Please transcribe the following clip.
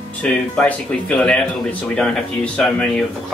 To basically fill it out a little bit so we don't have to use so many of the